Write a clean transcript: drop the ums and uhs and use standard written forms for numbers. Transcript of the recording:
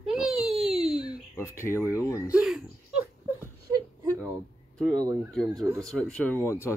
With Kaylee Owens. And I'll put a link into the description once I